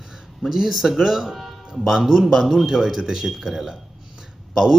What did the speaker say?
म्हणजे हे सगळं बांधून बांधून ठेवायचं त्या शेतकऱ्याला. पाऊस.